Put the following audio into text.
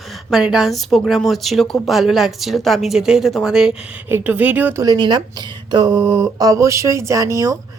মানে dance programme হচ্ছিলো, খুব ভালো লাগছিলো। তো আমি যেতে যেতে তোমাদের একটু ভিডিও তুলে নিলাম, তো অবশ্যই জানিও।